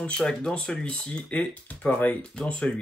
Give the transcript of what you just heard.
De chaque dans celui-ci et pareil dans celui.